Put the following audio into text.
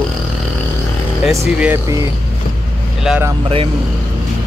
AC VIP, alarm, rim.